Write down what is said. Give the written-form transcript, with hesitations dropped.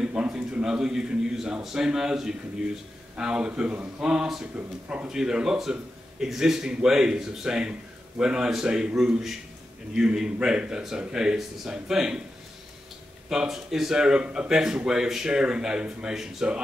One thing to another. You can use OWL sameAs, you can use OWL equivalent class, equivalent property. There are lots of existing ways of saying, when I say rouge and you mean red, that's okay, it's the same thing. But is there a better way of sharing that information? So